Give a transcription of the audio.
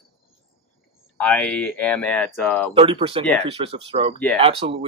I am at 30% increased risk of stroke. Yeah. Absolutely.